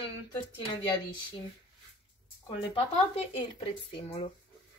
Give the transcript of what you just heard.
Un tortino di alici con le patate e il prezzemolo.